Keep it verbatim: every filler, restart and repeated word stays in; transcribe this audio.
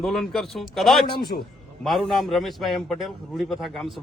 આંદોલન કરશું કદાચ. નામ શું? મારું નામ રમેશભાઈ એમ પટેલ, રૂડીપથા ગામ.